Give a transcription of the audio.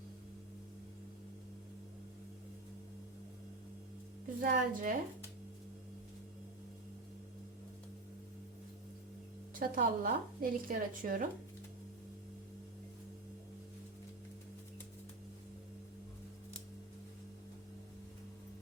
Güzelce çatalla delikler açıyorum.